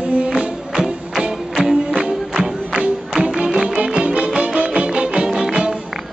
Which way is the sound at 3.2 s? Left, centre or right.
Right.